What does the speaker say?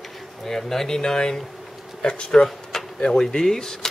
I have 99 extra LEDs.